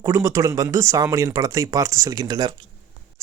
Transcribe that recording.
குடும்பத்துடன் வந்து சாமானியன் படத்தை பார்த்து செல்கின்றனர்.